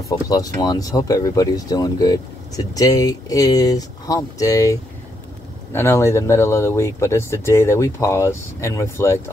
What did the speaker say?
Plus ones. Hope everybody's doing good. Today is hump day. Not only the middle of the week, but it's the day that we pause and reflect.